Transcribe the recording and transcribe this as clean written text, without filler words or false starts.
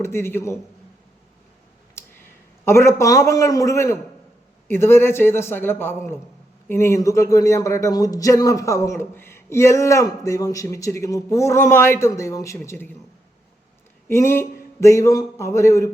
പ്പെടുത്തിയിരിക്കുന്നു. അവരുടെ പാപങ്ങൾ മുഴുവനും, ഇതുവരെ ചെയ്ത സകല പാപങ്ങളും, ഇനി ഹിന്ദുക്കൾക്ക് വേണ്ടി ഞാൻ പറയട്ടെ, മുജ്ജന്മ പാപങ്ങളും എല്ലാം ദൈവം ക്ഷമിച്ചിരിക്കുന്നു. പൂർണ്ണമായിട്ടും ദൈവം ക്ഷമിച്ചിരിക്കുന്നു. ഇനി ദൈവം അവരെ ഒരു